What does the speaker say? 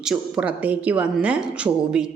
പുറത്തേക്ക് വന്ന് ക്ഷോഭിച്ചു.